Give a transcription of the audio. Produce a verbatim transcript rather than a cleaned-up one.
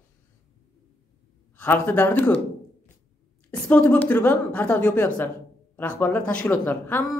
Xalqni dardi ko'p. Isboti bo'lib turib ham portalni yopyapsizlar. Rahbarlar, tashkilotlar hamma.